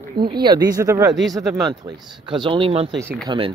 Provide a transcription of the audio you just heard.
Yeah, these are the monthlies, because only monthlies can come in.